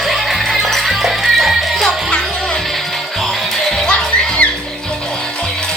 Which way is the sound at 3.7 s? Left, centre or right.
Centre.